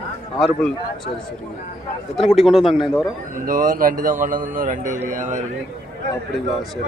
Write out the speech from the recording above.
ஆறு பல். சரி சரிங்க. எத்தனை குட்டி கொண்டு வந்தாங்கண்ணா இந்த வாரம்? இந்த வாரம் ரெண்டு தான் கொண்டு வந்தோம், ரெண்டு வியாபாரம். அப்படிங்களா? சரி.